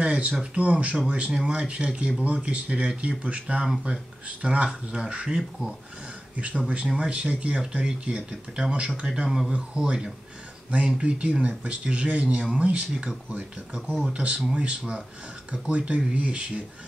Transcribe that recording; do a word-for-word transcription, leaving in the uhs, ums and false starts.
В том, чтобы снимать всякие блоки, стереотипы, штампы, страх за ошибку, и чтобы снимать всякие авторитеты. Потому что когда мы выходим на интуитивное постижение мысли какой-то, какого-то смысла, какой-то вещи,